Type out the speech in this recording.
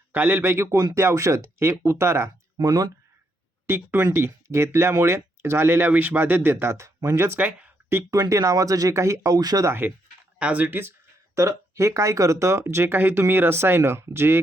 खालीलपैकी कोणते औषध हे उतारा म्हणून टिक 20 घेतल्यामुळे झालेल्या विषबाधेत देतात? म्हणजेच काय, टिक 20 नावाचं जे काही औषध आहे as it is, तर हे काय करतं, जे काही तुम्ही रसायनं जे